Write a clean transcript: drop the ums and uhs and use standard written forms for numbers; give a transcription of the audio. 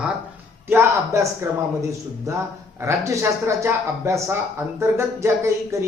आहात, त्या अभ्यासक्रमामध्ये सुद्धा राज्यशास्त्राच्या अभ्यासाअंतर्गत ज्या काही.